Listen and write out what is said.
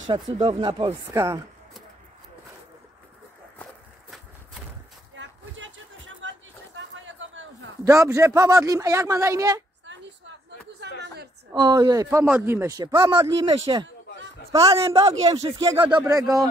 Nasza cudowna Polska. Jak pójdziecie, to się modlicie za mojego męża. Dobrze, pomodlimy. A jak ma na imię? Stanisław, no Guza na nerce. Ojej, pomodlimy się, pomodlimy się. Z Panem Bogiem, wszystkiego dobrego.